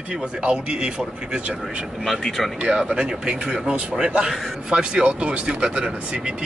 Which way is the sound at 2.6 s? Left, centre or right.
Right.